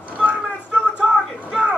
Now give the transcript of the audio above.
Spider-Man's still a target! Get him!